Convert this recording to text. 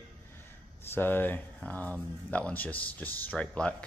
So that one's just straight black.